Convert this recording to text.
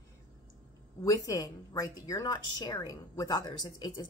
within, right, that you're not sharing with others. It's